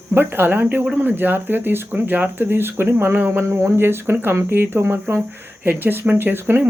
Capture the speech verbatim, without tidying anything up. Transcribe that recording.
But అలాంటివి కూడా మనం జాగ్రత్తగా తీసుకుని జాగ్రత్త తీసుకుని మనం మనం ఓన్ చేసుకుని కమిటీతో మాత్రం అడ్జస్ట్మెంట్ చేసుకుని.